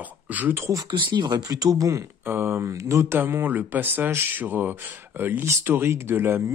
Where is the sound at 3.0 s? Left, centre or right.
Right.